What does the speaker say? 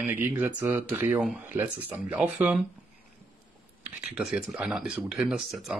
Eine gegengesetzte Drehung lässt es dann wieder aufhören. Ich kriege das jetzt mit einer Hand nicht so gut hin, das ist jetzt.